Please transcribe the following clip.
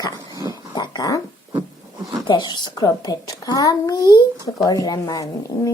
Taka. Też z kropeczkami, tylko że mam.